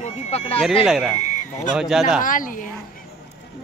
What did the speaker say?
गर्मी लग रहा है बहुत ज़्यादा। नहा लिए।